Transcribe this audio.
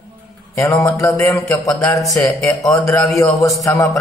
એનો મતલબ એમ કે પદાર્થ છે એ અદ્રાવ્ય અવસ્થામાં.